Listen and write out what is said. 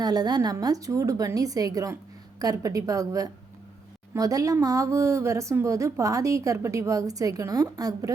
அதனால தான் நம்ம சூடு பண்ணி சேர்க்குறோம் கருப்பட்டி பாகுவை. முதல்ல மாவு விரசும்போது பாதி கருப்பட்டி பாகு சேர்க்கணும். அதுக்கப்புறம்.